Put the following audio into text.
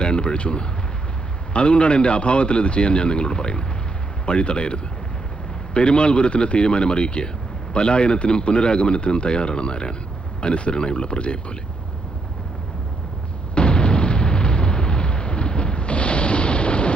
നാരായണൻ പഴിച്ചു എന്ന്. അതുകൊണ്ടാണ് എന്റെ അഭാവത്തിൽ ഇത് ചെയ്യാൻ ഞാൻ നിങ്ങളോട് പറയുന്നത്. വഴി തടയരുത്. പെരുമാൾപുരത്തിന്റെ തീരുമാനം അറിയിക്കുക. പലായനത്തിനും പുനരാഗമനത്തിനും തയ്യാറാണ് നാരായണൻ, അനുസരണയുള്ള പ്രജയെപ്പോലെ.